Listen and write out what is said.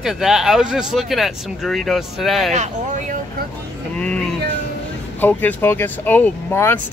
Look at that. I was just looking at some Doritos today. I got Oreo cookies and Doritos. Hocus Pocus. Oh, Monster.